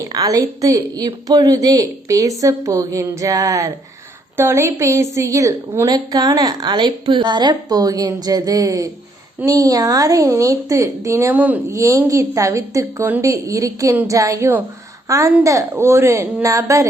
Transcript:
அழைத்து இப்பொழுதே பேசப் போகின்றார். தொலைபேசியில் உனக்கான அழைப்பு வரப்போகின்றது. நீ யாரை நினைத்து தினமும் ஏங்கி தவித்து கொண்டு இருக்கின்றாயோ அந்த ஒரு நபர்.